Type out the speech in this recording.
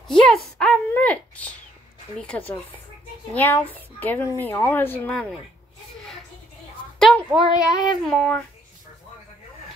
Yes, I'm rich! Because of Meowth giving me all his money. Don't worry, I have more.